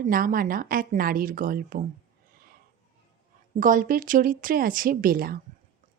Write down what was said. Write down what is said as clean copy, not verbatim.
না মানা এক নারীর গল্প। গল্পের চরিত্রে আছে বেলা।